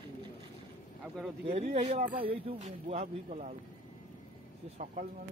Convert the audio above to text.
ଆଉ କାହାର ଡେରି ହେଇଗଲା ପା ଏଇଠୁ ବୁହା ବୁହି କଲା ବେଳକୁ ସେ ସକାଳୁ।